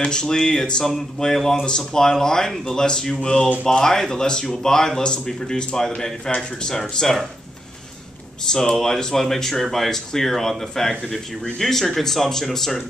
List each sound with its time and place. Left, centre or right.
0.0 s speech: centre
8.5 s speech: centre